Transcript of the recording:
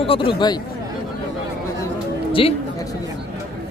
কতটুকু ভাই? জি।